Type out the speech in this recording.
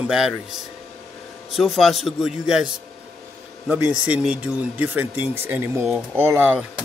Batteries. So far so good. You guys not been seeing me doing different things anymore. All our